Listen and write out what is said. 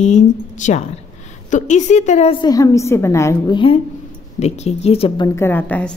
3 4। तो इसी तरह से हम इसे बनाए हुए हैं। देखिए ये जब बनकर आता है।